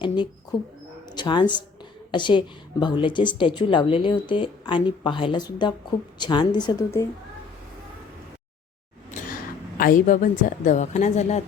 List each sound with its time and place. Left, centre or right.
0.5 s a woman's voice: left
9.7 s a woman's voice: left